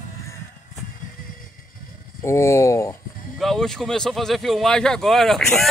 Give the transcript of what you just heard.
O gaúcho começou a fazer filmagem agora.